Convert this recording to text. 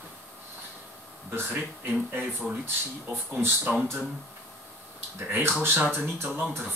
Begrip in evolutie of constanten. De ego's zaten niet te lanter.